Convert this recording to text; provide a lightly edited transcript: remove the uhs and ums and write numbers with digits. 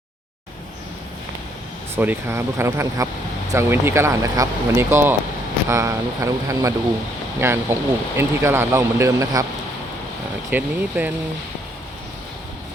สวัสดีครับลูกค้าทุกท่านครับจาก NT กาลาดนะครับ วันนี้ก็พาลูกค้าทุกท่านมาดูงานของอู่ NT กาลาดเราเหมือนเดิมนะครับ เคสนี้เป็น